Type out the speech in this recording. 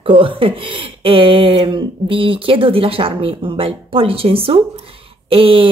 Ecco, vi chiedo di lasciarmi un bel pollice in su e